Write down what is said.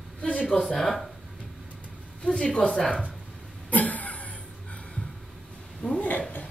藤子さん、藤子さん。ね。